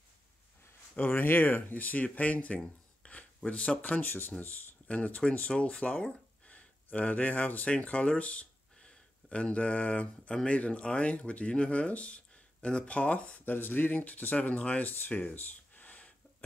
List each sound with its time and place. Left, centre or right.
0.9 s speech: left
13.6 s speech: left